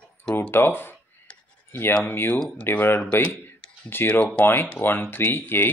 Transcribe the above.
Root of mu divided by 0.138.